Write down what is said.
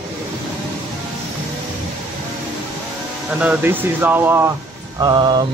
And this is our